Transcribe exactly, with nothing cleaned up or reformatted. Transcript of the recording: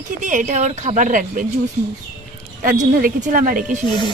রেখে দিয়ে এটা ওর খাবার রাখবে, জুস মুস, তার জন্য রেখেছিলাম আর রেখে শুয়ে দিই।